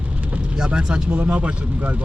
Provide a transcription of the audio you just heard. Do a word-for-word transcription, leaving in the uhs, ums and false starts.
Ya ben saçmalamaya başladım galiba.